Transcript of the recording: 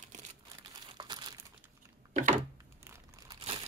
(no speech)